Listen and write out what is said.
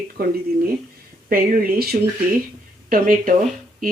ಇಟ್ಕೊಂಡಿದ್ದೀನಿ. ಬೆಳ್ಳುಳ್ಳಿ, ಶುಂಠಿ, ಟೊಮೆಟೊ.